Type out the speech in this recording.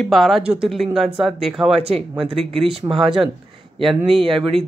12 ज्योतिर्लिंगांचा देखावाचे मंत्री गिरीश महाजन यांनी यावेळी.